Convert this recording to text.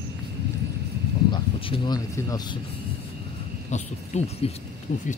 Vamos lá, continuando aqui nosso tour.